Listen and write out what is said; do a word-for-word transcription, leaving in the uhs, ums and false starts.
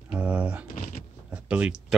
Uh, I believe.